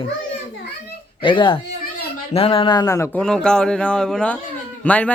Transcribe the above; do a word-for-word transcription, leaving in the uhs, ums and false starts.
এটা না না না না না, কোনো কাউরে নেওয়া হইব না। মার।